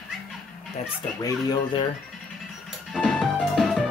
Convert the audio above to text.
That's the radio there.